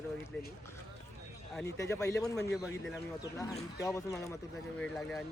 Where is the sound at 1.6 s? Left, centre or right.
Centre.